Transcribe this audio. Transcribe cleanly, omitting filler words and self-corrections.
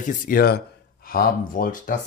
Welches ihr haben wollt, das